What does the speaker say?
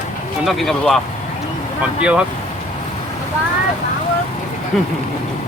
มันต้องกินกับถั่ว หอมเจียวครับ